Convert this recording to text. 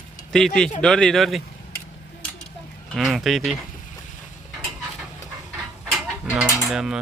తీ తీ, డోర్ తీ, డోర్ తీ. తీ తీ.